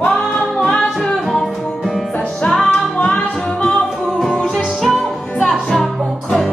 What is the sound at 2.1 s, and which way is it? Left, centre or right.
Music, centre.